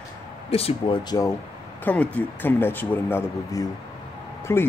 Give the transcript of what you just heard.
This your boy Joe, coming at you with another review. Please.